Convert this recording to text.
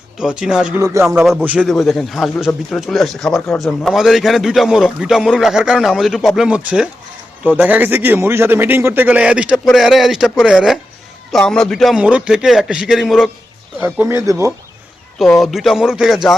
তো চীনা হাঁসগুলোকে আমরা আবার বসিয়ে দেবো। দেখেন হাঁসগুলো সব ভিতরে চলে আসছে খাবার খাওয়ার জন্য। আমাদের এখানে দুইটা মোরগ রাখার কারণে আমাদের একটু প্রবলেম হচ্ছে। তো দেখা গেছে কি মুরগির সাথে মিটিং করতে গেলে এ ডিস্টার্ব করে, এরে ডিস্টার্ব করে এরে। তো আমরা দুইটা মোরগ থেকে একটা শিকারি মোরগ কমিয়ে দেবো। তো দুইটা মোরগ থেকে যা